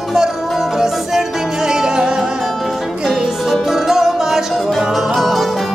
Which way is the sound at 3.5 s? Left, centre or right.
Centre.